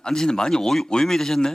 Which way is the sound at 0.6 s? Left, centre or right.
Centre.